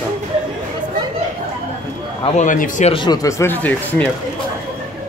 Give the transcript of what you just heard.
А вон они все ржут, вы слышите их смех?